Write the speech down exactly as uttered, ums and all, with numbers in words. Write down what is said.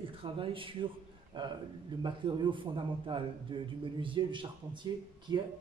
Il travaille sur euh, le matériau fondamental de, du menuisier, du charpentier, qui est